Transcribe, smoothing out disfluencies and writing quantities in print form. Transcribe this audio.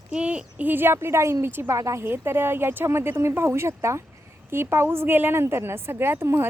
की ही जी आपली डाळिंबीची बाग आहे, तर याच्यामध्ये तुम्ही पाहू शकता की पाऊस गेल्यानंतरनं सगळ्यात.